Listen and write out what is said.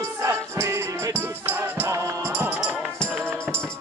Ça rime et tout ça danse.